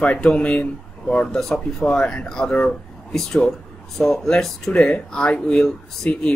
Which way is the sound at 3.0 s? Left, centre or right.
Centre.